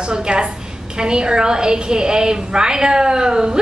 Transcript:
Special guest, Kenny Earl, aka Rhino.